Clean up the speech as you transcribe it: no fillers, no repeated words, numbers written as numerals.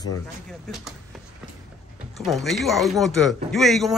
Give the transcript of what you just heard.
Gotta get a big. Come on, man. You always want the. You ain't gonna.